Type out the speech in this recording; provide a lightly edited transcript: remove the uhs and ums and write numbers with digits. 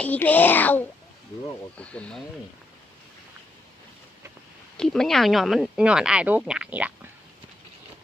อีกแล้ว หรือว่าออกจากต้นไม้ คลิปมันยาวหย่อนมันหย่อนอายโรคหยานี่ล่ะ